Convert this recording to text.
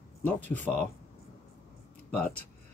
Not too far, but